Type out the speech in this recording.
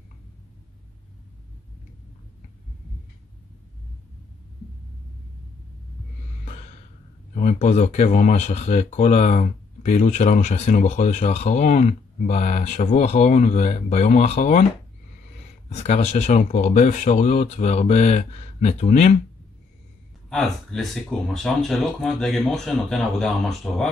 אתם רואים פה זה עוקב ממש אחרי כל הפעילות שלנו שעשינו בחודש האחרון, בשבוע האחרון וביום האחרון. אז ככה שיש לנו פה הרבה אפשרויות והרבה נתונים. אז לסיכום, השעון של לוקמה דגם אושן נותן עבודה ממש טובה.